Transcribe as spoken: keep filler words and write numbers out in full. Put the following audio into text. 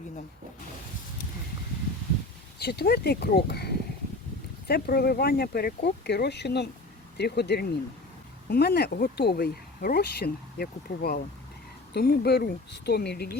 Четвертий крок — це проливання перекопки розчином триходерміну. У мене готовий розчин, я купувала, тому беру сто мілілітрів.